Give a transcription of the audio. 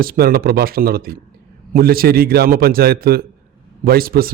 അനുസ്മരണ പ്രഭാഷണം നടത്തി. മുല്ലശ്ശേരി ഗ്രാമപഞ്ചായത്ത് വൈസ് പ്രസിഡന്റ്.